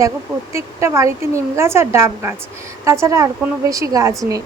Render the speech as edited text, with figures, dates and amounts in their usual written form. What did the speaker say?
দেখো প্রত্যেকটা বাড়িতে নিম গাছ আর ডাব গাছ, তাছাড়া আর কোনো বেশি গাছ নেই।